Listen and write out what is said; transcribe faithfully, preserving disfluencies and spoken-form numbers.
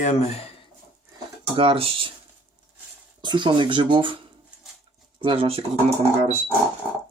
Garść suszonych grzybów. W zależności jak wygląda tam garść.